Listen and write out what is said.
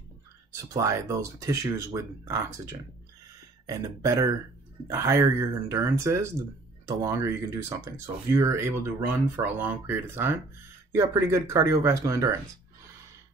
Supply those tissues with oxygen. And the higher your endurance is, the longer you can do something. So if you're able to run for a long period of time, you got pretty good cardiovascular endurance.